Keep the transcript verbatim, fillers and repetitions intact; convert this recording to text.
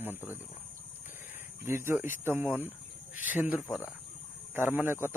মন্ত্র দিব। বীর্য স্তম্ভন সিন্দুর পরা, তার মানে কথা।